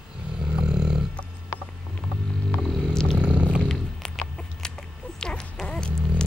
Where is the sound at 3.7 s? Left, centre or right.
Centre.